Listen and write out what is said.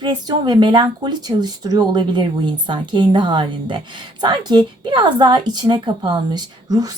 Depresyon ve melankoli çalıştırıyor olabilir bu insan kendi halinde. Sanki biraz daha içine kapanmış, ruh.